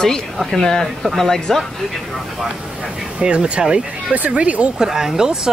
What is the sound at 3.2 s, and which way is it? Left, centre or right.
Speech, right.